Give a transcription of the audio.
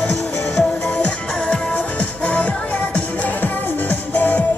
바로 여기 내가 있는데.